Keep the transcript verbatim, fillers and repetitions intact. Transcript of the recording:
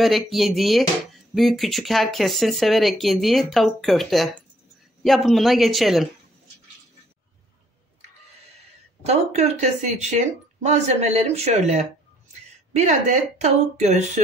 Severek yediği, büyük küçük herkesin severek yediği tavuk köfte yapımına geçelim. Tavuk köftesi için malzemelerim şöyle. Bir adet tavuk göğsü.